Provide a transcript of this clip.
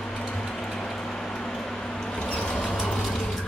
(no speech)